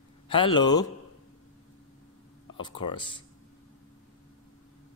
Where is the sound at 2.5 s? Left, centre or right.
Centre.